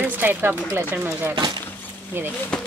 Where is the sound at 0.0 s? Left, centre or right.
Right.